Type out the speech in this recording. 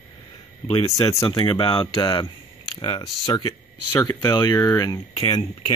I believe it said something about circuit failure and can